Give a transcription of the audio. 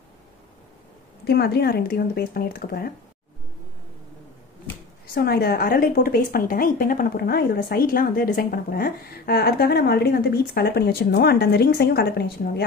இதே மாதிரி நான் ரெண்டுத்தையும் வந்து பேஸ்ட் பண்ணி எடுத்துக்க போகிறேன். ஸோ நான் இதை அரல்டைட் போட்டு பேஸ்ட் பண்ணிட்டேன். இப்போ என்ன பண்ண போகிறேன்னா இதோட சைட்லாம் வந்து டிசைன் பண்ண போகிறேன். அதுக்காக நம்ம ஆல்ரெடி வந்து பீட்ஸ் கலர் பண்ணி வச்சிருந்தோம். அண்ட் அந்த ரிங்ஸையும் கலர் பண்ணி வச்சிருந்தோம் இல்லையா?